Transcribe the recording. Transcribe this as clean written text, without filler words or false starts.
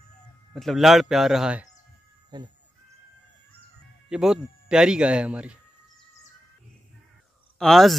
मतलब लाड़ प्यार रहा है, है ना। ये बहुत प्यारी गाय है हमारी। आज।